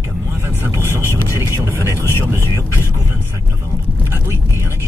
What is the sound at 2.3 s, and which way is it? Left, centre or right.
Vehicle, right.